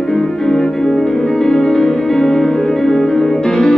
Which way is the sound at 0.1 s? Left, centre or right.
Centre.